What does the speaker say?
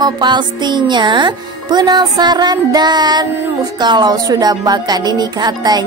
Pastinya penasaran dan kalau sudah bakat ini katanya.